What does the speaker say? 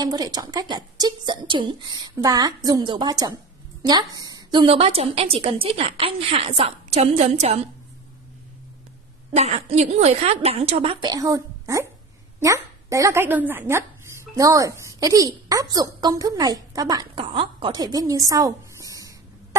Em có thể chọn cách là trích dẫn chứng và dùng dấu ba chấm nhá. Dùng dấu ba chấm em chỉ cần trích là anh hạ giọng chấm chấm chấm. Những người khác đáng cho bác vẽ hơn. Đấy, nhá. Đấy là cách đơn giản nhất. Rồi, thế thì áp dụng công thức này các bạn có thể viết như sau.